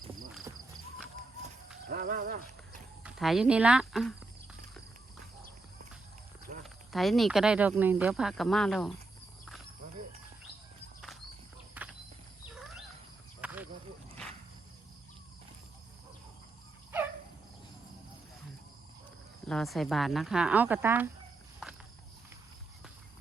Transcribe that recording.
มามามา ถ่ายอยู่นี่ละ ถ่ายอยู่นี่ก็ได้ดอกนี่เดี๋ยวพากลับมาแล้ว มาพี่ มาพี่มาพี่ รอใส่บาตรนะคะ เอากระตา